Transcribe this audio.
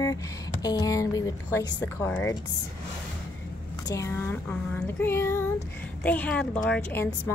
And we would place the cards down on the ground. They had large and small.